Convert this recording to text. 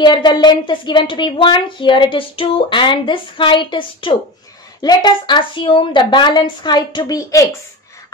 Here the length is given to be 1, here it is 2 and this height is 2. Let us assume the balance height to be x.